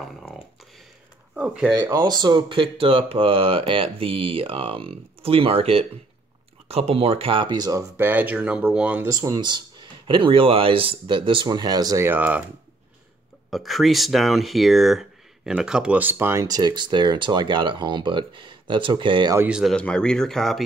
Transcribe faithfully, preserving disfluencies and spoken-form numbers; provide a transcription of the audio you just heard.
Don't know. Okay, also picked up uh, at the um, flea market a couple more copies of Badger number one. This one's, I didn't realize that this one has a, uh, a crease down here and a couple of spine ticks there until I got it home, but that's okay. I'll use that as my reader copy.